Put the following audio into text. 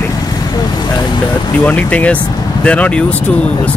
And the only thing is they're not used to